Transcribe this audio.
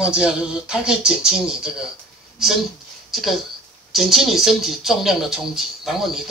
况之下，就是它可以减轻你这个减轻你身体重量的冲击，然后你。